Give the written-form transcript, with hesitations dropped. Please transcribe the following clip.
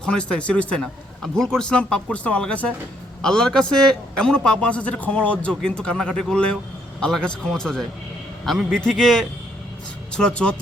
ক্ষণস্থায়ী, চিরস্থায়ী না। আমি ভুল করেছিলাম, পাপ করেছিলাম আল্লাহর কাছে। আল্লাহর কাছে এমনও পাপ আছে যেটা ক্ষমার অযোগ্য, কিন্তু কান্নাকাটি করলেও আল্লাহর কাছে ক্ষমা চাওয়া যায়। আমি বিথিকে সূরা 74।